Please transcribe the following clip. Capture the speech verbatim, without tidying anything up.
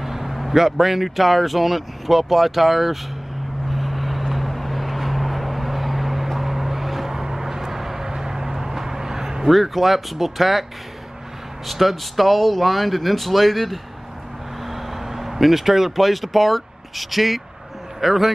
Got brand new tires on it, twelve ply tires. Rear collapsible tack, stud stall, lined and insulated. I mean, this trailer plays the part. It's cheap. Everything.